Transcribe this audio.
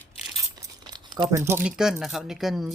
ก็เป็นพวกนิกเกิลนะครับนิกเกิล